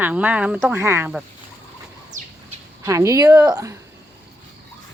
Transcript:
ห่างมากนะมันต้องห่างแบบ ห่างเยอะๆ